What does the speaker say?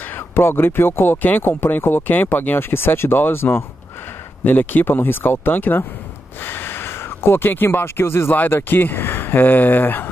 ProGrip eu coloquei, comprei e coloquei, paguei acho que 7 dólares nele aqui, para não riscar o tanque, né? Coloquei aqui embaixo aqui os sliders aqui.